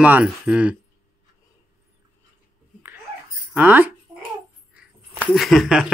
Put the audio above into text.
मान। आय।